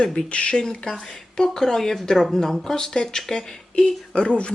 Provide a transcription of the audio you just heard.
Być szynka, pokroję w drobną kosteczkę i